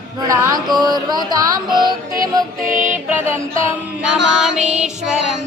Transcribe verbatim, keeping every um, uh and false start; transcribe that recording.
నృణాం కుర్వతాం భుక్తిముక్తిప్రదం తం నమామీశ్వరం.